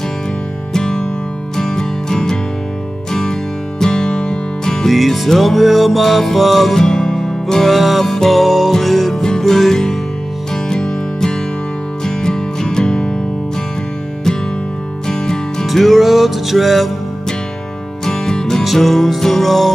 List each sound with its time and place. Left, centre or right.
0.7 s music: centre
4.8 s music: centre
7.7 s music: centre
9.1 s music: centre
10.5 s music: centre
15.0 s music: centre
15.6 s music: centre
18.0 s music: centre
18.6 s music: centre